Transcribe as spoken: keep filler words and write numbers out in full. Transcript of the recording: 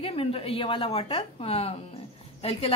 ये वाला वाटर।